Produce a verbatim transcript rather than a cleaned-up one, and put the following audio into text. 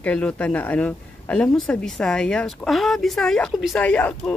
Carlota na ano, alam mo sa Bisaya. Sabi ko, ah, Bisaya ako, Bisaya ako.